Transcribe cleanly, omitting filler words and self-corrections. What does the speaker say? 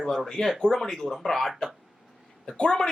ஆழ்வாருடைய குழமணி தூரம்ன்ற ஆட்டம். இந்த குழமணி